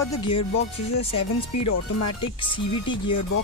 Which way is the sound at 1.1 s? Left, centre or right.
Left.